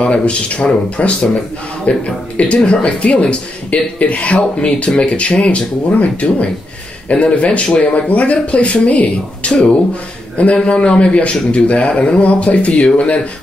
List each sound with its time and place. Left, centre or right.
0.0 s a man's voice: left